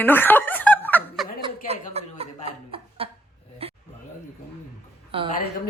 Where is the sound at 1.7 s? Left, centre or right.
Centre.